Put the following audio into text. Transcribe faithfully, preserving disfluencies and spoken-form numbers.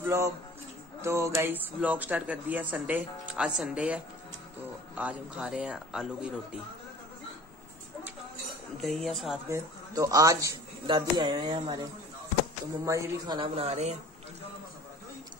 Vlog. तो guys vlog start कर दिया। संडे, आज संडे है, तो आज हम खा रहे हैं आलू की रोटी, दही है साथ में। तो आज दादी आए हुए हैं हमारे, तो मम्मा जी भी खाना बना रहे हैं।